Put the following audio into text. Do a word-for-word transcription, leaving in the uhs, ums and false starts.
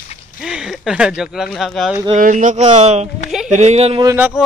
Joke lang, naka. Naka. Tinignan mo rin ako.